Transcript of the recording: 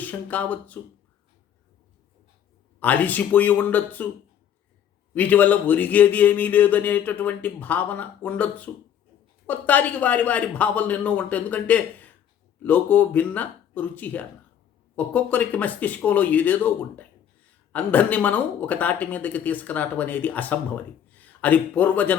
కావచ్చు, అలిసిపోయి ఉండొచ్చు, వీటి వల్ల ఒరిగేది ఏమీ లేదనేటటువంటి భావన ఉండొచ్చు. మొత్తానికి వారి వారి భావనలు ఎన్నో ఉంటాయి. ఎందుకంటే లోకో భిన్న రుచి అన్నారు. ఒక్కొక్కరికి మస్తిష్కంలో ఏదేదో ఉంటాయి. అందరినీ మనం ఒక తాటి మీదకి తీసుకురావటం అనేది అసంభవం. అది పూర్వజన్మ.